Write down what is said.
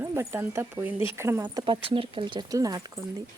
But అంతా పోయింది. ఇక్కడ మాత్రం పచ్చిమిరపకాయల చెట్లు నాటుకుంది.